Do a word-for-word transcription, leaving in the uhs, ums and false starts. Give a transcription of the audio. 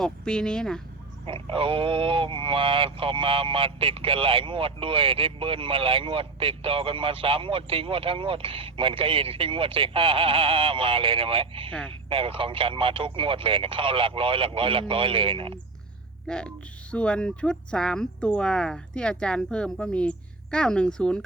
กปีนี้นะ โอ้มาพอมามาติดกันหลายงวดด้วยได้เบิ้ลมาหลายงวด ติดต่อกันมาสามงวดสี่งวดทั้งงวด เหมือนกับอีกที่งวดสี่ห้าห้าห้ามาเลยนะไหม ค่ะ นี่ของฉันมาทุกงวดเลยนะเข้าหลักร้อยหลักร้อยหลักร้อยเลยนะ และส่วนชุดสามตัวที่อาจารย์เพิ่มก็มีเก้าหนึ่งศูนย์